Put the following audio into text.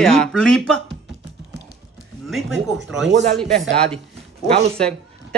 Limpa. Limpa e constrói. Rua da Liberdade. Galo Cego.